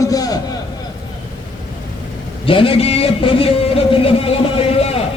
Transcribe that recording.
ജനകീയ പ്രതിരോധത്തിന്റെ ഭാഗമായുള്ള.